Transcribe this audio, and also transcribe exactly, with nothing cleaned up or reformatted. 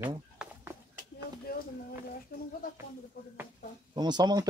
Meu Deus, amor, eu acho que eu não vou dar conta depois de voltar. Vamos só.